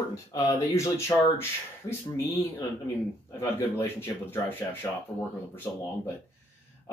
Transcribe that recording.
They usually charge, at least for me, I mean, I've had a good relationship with Driveshaft Shop for working with them for so long, but